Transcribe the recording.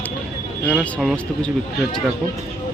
এখানে সমস্ত কিছু বিক্রি হচ্ছে দেখো।